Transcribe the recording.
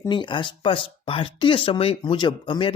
આસપાસ ભારતીય સમય મુજબ.